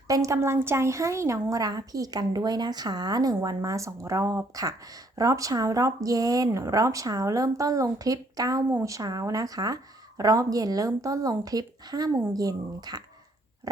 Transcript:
เป็นกำลังใจให้น้องราพีกันด้วยนะคะ 1 วันมา 2 รอบค่ะ รอบเช้ารอบเย็น รอบเช้าเริ่มต้นลงคลิป 9 โมงเช้านะคะ รอบเย็นเริ่มต้นลงคลิป 5 โมงเย็นค่ะ